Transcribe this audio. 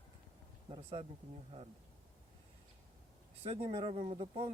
На розсаднику Нью Гарден. Сьогодні ми робимо доповнення.